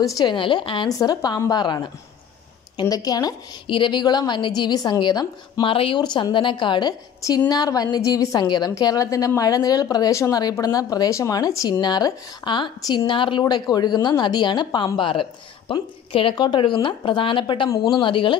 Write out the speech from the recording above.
ചോദിച്ചു കഴിഞ്ഞാൽ ആൻസർ പാമ്പാറാണ്. എന്തൊക്കെയാണ്? ഇരവികുളം വന്യജീവി സങ്കേതം, മറയൂർ ചന്ദനക്കാട്, ചിന്നാർ വന്യജീവി സങ്കേതം. കേരളത്തിന്റെ മഴനിഴൽ പ്രദേശം എന്നറിയപ്പെടുന്ന പ്രദേശമാണ് ചിന്നാർ. ആ ചിന്നാറിലൂടെയൊക്കെ ഒഴുകുന്ന നദിയാണ് പാമ്പാറ്. അപ്പം കിഴക്കോട്ടൊഴുകുന്ന പ്രധാനപ്പെട്ട മൂന്ന് നദികൾ.